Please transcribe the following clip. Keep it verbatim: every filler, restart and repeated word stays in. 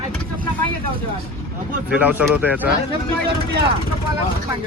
लिलाव चालू होता याचा.